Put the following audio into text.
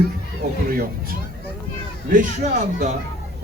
Okulu yoktu. Ve şu anda.